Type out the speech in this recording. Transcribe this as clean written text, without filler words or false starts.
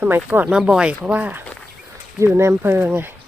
สมัยก่อนมาบ่อยเพราะว่า อยู่ในอำเภอไง